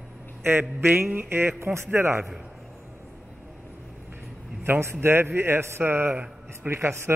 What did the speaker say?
É bem considerável. Então se deve essa explicação.